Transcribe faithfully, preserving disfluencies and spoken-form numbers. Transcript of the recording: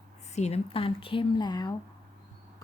สีน้ำตาลเข้มแล้ว